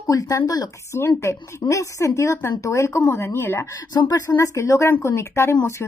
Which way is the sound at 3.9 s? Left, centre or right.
Left.